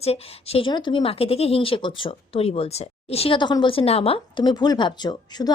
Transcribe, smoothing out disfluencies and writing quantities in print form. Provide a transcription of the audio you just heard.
সেই জন্য তুমি মাকে দেখে হিংসে করছো, তরি বলছে। ঈশিকা তখন বলছে, না মা, তুমি ভুল ভাবছো, শুধু।